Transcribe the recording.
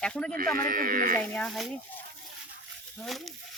এখনো কিন্তু আমাদেরকে ভুলে যায়নি। আহারে।